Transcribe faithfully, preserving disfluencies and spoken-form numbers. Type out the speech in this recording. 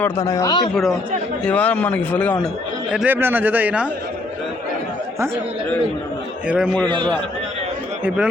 పడుతున్నాయి కాబట్టి ఇప్పుడు ఈ వారం మనకి ఫుల్గా ఉండదు. ఎట్లా చెప్పినా జత అయినా? ఇరవై మూడున్నర. ఈ పిల్లలు.